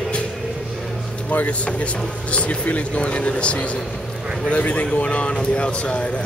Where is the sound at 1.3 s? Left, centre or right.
Left.